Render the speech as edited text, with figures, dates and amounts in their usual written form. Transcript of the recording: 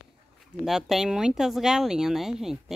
Ainda tem muitas galinhas, né, gente?